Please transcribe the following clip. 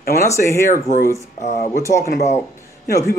And when I say hair growth, we're talking about, you know, people